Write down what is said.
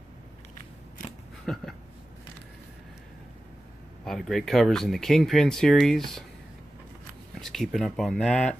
A lot of great covers in the Kingpin series. Just keeping up on that.